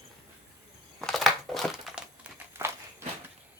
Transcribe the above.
(no speech)